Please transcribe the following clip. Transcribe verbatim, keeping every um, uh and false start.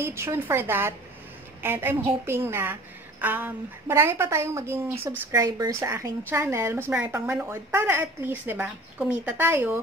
Stay tuned for that. And I'm hoping na um, marami pa tayong maging subscriber sa aking channel, mas marami pang manood para at least, 'di ba, kumita tayo.